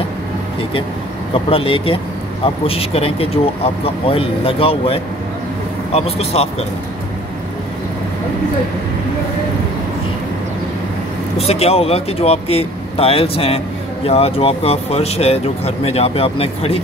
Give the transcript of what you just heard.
ठीक है, कपड़ा लेके आप कोशिश करें कि जो आपका ऑयल लगा हुआ है आप उसको साफ़ कर दें। उससे क्या होगा कि जो आपके टाइल्स हैं या जो आपका फ़र्श है, जो घर में जहाँ पे आपने खड़ी।